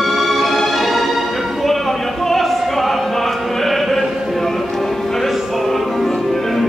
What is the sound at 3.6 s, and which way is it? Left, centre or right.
Chant, centre.